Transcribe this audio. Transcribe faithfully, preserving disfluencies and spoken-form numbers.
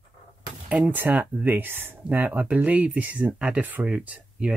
Enter this. Now, I believe this is an Adafruit U